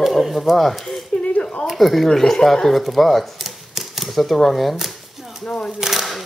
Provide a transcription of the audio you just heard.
Open the box. You need to open. You were just happy with the box. Is that the wrong end? No. No, it's the right end.